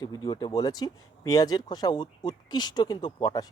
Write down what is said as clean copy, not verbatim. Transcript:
ভিডিওতে বলেছি, পেঁয়াজের খোসা উৎকৃষ্ট কিন্তু পটাশিয়াম।